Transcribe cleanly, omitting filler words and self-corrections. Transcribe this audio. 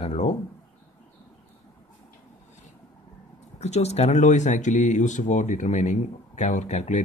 Law. Kirchhoff's current law is actually used for determining or calculating.